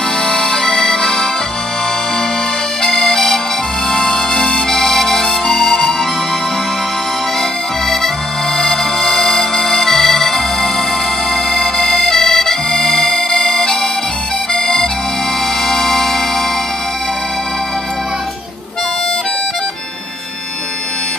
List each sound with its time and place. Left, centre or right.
0.3 s music: centre
2.9 s music: centre
8.5 s music: centre
9.3 s accordion: centre
11.5 s music: centre
12.1 s accordion: centre
13.3 s music: centre
14.5 s accordion: centre
15.7 s music: centre